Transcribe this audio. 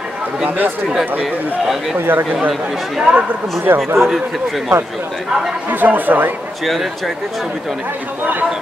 ইন্ডাস্ট্রিটাকে আগের থেকে অনেক বেশি ছবি তৈরির ক্ষেত্রে মনোযোগ দেয়। কি সমস্যা ভাই? চেয়ারের চাইতে ছবিটা অনেক ইম্পর্টেন্ট।